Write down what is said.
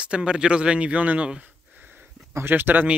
Jestem bardziej rozleniwiony, no chociaż teraz mi